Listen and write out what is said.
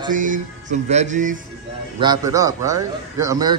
Some veggies. Exactly. Wrap it up, right? Yep. Yeah, American.